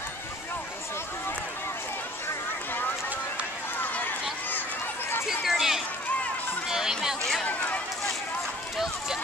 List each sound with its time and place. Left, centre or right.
3.8 s run: left
5.2 s a sound: centre
7.4 s run: left